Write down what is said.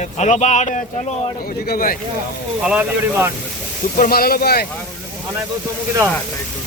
હાલો બા, ચલો. જીગાભાઈ, હાલો, આવી જોડી. સુપર માલ, હાલો ભાઈ. આને 200 મૂકી દો.